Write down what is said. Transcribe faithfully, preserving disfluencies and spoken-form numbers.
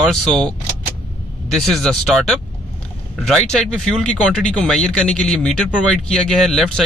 So this is the startup. Right side पे fuel की quantity को मेजर करने के लिए मीटर प्रोवाइड किया गया है। Left side.